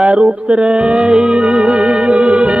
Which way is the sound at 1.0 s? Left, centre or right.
Centre.